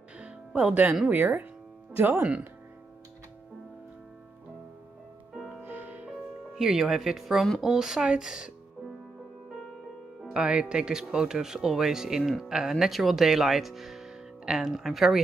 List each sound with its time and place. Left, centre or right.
0.2 s music: right
1.1 s speech: right
2.1 s speech: right
5.6 s music: right
6.6 s speech: centre
10.3 s speech: right; by 15.2 s centre